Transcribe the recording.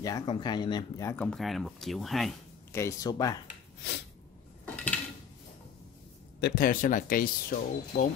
Giá công khai nha anh em, giá công khai là 1,2 triệu. Cây số 3. Tiếp theo sẽ là cây số 4.